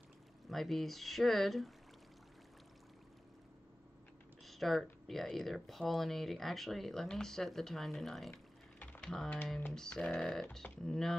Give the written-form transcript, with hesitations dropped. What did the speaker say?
My bees should start, yeah, either pollinating. Actually, let me set the time to night. Time set night.